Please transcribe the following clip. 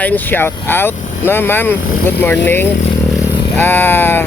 Shout out, no, ma'am. Good morning.